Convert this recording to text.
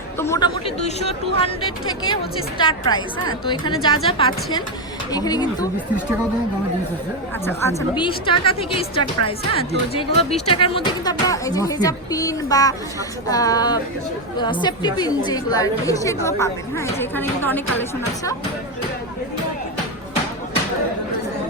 তো মোটামুটি 200 200 থেকে হচ্ছে স্টার্ট প্রাইস। হ্যাঁ, তো এখানে যা যা পাচ্ছেন এখানে কিন্তু 20-30 টাকাও দামের জিনিস আছে। আচ্ছা, 20 টাকা থেকে স্টার্ট প্রাইস। হ্যাঁ, তো যেগুলো 20 টাকার মধ্যে কিন্তু আপনারা এই যে হেজাব পিন বা সেফটি পিন যেগুলো আর কি, সেগুলো পাবেন। হ্যাঁ, যে এখানে কিন্তু অনেক কালেকশন আছে।